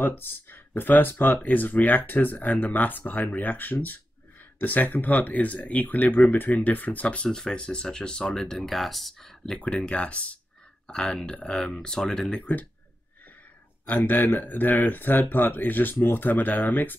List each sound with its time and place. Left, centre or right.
0.0 s speech: left; by 9.6 s centre
9.6 s speech: centre
12.4 s speech: left
13.8 s speech: left